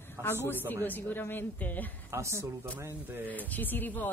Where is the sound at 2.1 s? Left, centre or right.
Right.